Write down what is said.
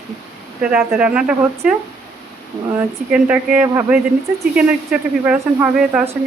এটা রাতে রান্নাটা হচ্ছে। চিকেনটাকে ভেজে নিচ্ছে, চিকেনের কিছু একটা প্রিপারেশান হবে, তার সঙ্গে।